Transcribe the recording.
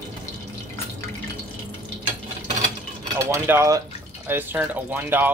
A $1. I just turned a $1